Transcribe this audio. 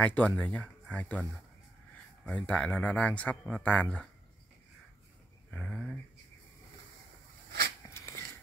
2 tuần rồi nhá, 2 tuần rồi. Và hiện tại là nó đang sắp tàn rồi. Đấy.